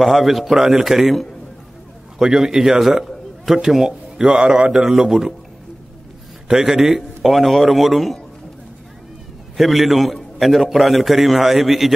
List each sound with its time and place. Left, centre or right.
0.0 s a man's voice: centre
4.4 s a man's voice: centre
4.8 s a man's voice: centre
6.4 s a man's voice: centre
9.6 s a man's voice: centre